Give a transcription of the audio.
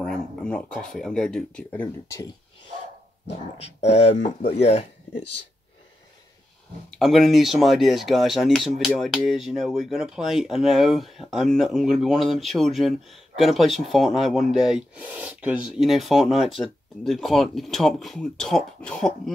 I'm not coffee. I don't do tea that much. But yeah, it's. I'm going to need some ideas, guys. I need some video ideas. You know, we're going to play. I know I'm not. I'm going to be one of them children. Going to play some Fortnite one day, because you know Fortnite's the quality top, top, top.